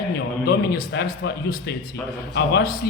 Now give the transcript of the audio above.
До Міністерства юстиції. Так, записав. А ваш